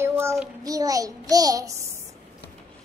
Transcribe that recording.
It will be like this.